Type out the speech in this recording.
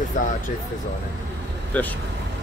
Za četiri sezone? Teško.